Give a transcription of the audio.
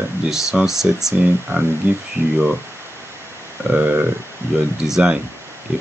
The sun setting and give your design a.